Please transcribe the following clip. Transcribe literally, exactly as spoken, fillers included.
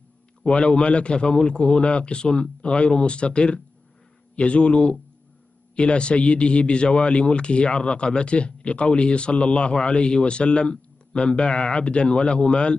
ولو ملك فملكه ناقص غير مستقر، يزول إلى سيده بزوال ملكه عن رقبته، لقوله صلى الله عليه وسلم: من باع عبدا وله مال.